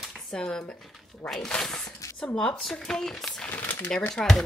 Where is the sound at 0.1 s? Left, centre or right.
Centre.